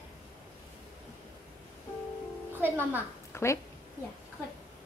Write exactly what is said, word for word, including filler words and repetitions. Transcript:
Clip, Mama. Clip? Yeah, clip.